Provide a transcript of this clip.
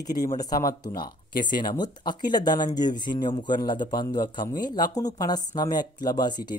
කිරීමට සමත් වුණා. කෙසේ නමුත් අකිල ධනංජය විසින් යොමු කරන ලද පන්දුවක් හමුවේ ලකුණු 59ක් ලබා සිටි.